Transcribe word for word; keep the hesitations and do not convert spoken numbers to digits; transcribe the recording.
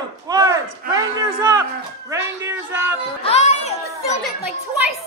One. Reindeer's up. Reindeer's up. I filled it like twice.